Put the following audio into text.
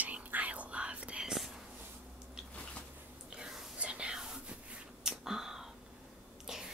I love this. So now,